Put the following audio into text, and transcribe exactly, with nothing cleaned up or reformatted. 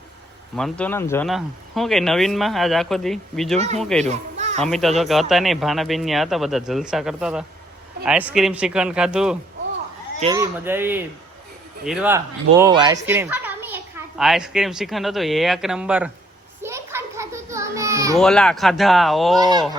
મન તો ના જો ના, શું કે નવીનમાં આજ આખો દી બીજું શું કર્યું? અમે તો જો કે હતા નહીં, ભાનાબેન ન્યા હતા, બધા જલસા કરતા હતા. આઈસ્ક્રીમ શ્રીખંડ ખાધું, કેવી મજા આવી હીરવા? બહુ ice cream ice cream shrikhand હતું એક નંબર. ગોલા ખાધા, ઓ.